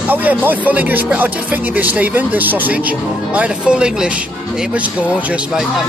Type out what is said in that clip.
Oh yeah, my full English breakfast. I did think of you, Stephen, the sausage. I had a full English. It was gorgeous, mate.